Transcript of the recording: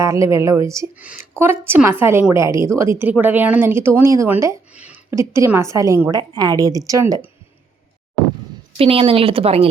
ജാറിൽ വെള്ളം ഒഴിച്ച് കുറച്ച് മസാലയും കൂടെ ആഡ് ചെയ്തു. അത് ഇത്തിരി കൂടെ വേണമെന്ന് എനിക്ക് തോന്നിയത് കൊണ്ട് ഒരിത്തിരി മസാലയും കൂടെ ആഡ് ചെയ്തിട്ടുണ്ട്. പിന്നെ ഞാൻ നിങ്ങളുടെ അടുത്ത് പറഞ്ഞില്ലേ.